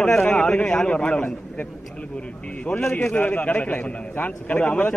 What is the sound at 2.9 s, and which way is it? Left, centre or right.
A man's voice, left.